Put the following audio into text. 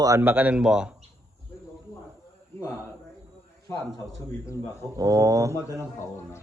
อันบักอันนั้นบ่ ว่าฟาร์มเสาสวีทมันว่าเขา โอ้ มาแต่น้ำเขานะ